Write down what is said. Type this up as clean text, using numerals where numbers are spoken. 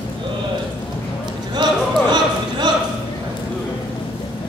Good. Get your hooks, get your hooks, get your hooks.